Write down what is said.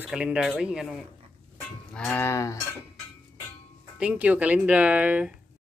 Calendar oy, nganong. Ah. Thank you, calendar.